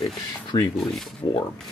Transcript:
Extremely warm.